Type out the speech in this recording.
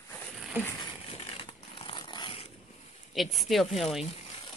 It's still peeling.